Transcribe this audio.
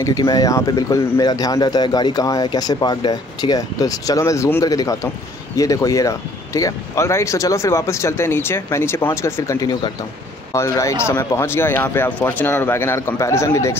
क्योंकि मैं यहाँ पे बिल्कुल मेरा ध्यान रहता है गाड़ी कहाँ है, कैसे पार्कड है, ठीक है। तो चलो मैं जूम करके दिखाता हूँ, ये देखो ये रहा, ठीक है। ऑल राइट, सो चलो फिर वापस चलते हैं नीचे, मैं नीचे पहुँच कर फिर कंटिन्यू करता हूँ। All right, सो मैं पहुँच गया। यहाँ पे आप फॉर्च्यूनर और wagon are comparison भी देख।